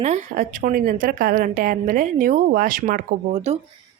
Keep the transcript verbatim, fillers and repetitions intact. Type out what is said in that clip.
ಹಚ್ಕೊಂಡಿದ ನಂತರ ಕಾಲು ಗಂಟೆ ಆದಮೇಲೆ ನೀವು ವಾಶ್ ಮಾಡ್ಕೋಬೋದು.